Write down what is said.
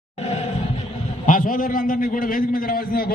ఆ సోదరులందరినీ కూడా వేదిక మీద రావాల్సిందిగా.